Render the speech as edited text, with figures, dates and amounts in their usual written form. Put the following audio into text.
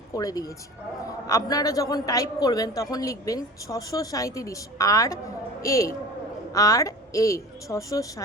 করে দিয়েছি। আপনারা যখন টাইপ করবেন তখন লিখবেন 637 RA RA 600।